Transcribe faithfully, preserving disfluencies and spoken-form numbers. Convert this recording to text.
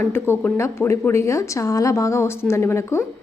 అంటుకోకుండా పొడి పొడిగా చాలా బాగా వస్తుందండి మనకు.